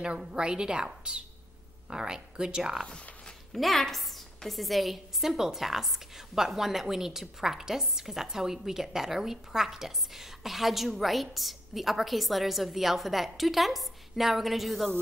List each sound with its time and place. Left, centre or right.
0.3 s a woman's voice: centre
3.5 s a woman's voice: centre